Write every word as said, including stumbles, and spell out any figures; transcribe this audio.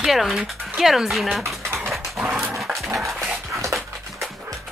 Get him. Get him, Xena.